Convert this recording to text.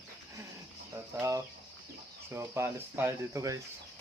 Shout out. So, paalis tayo dito, guys.